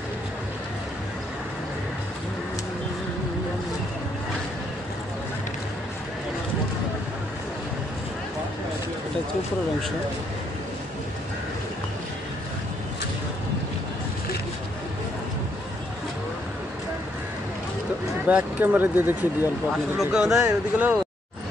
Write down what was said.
এটা হচ্ছে উপরের অংশ। তো ব্যাক ক্যামেরা দিয়ে দেখিয়ে দিই অল্প আপনাদের।